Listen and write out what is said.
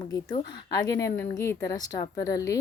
ಮುಗೀತು. ಹಾಗೆಯೇ ನನಗೆ ಈ ಥರ ಸ್ಟಾಪ್ಲರಲ್ಲಿ.